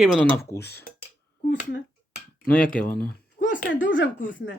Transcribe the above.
Яке воно на вкус? Вкусне. Ну, яке воно? Вкусне, дуже вкусне.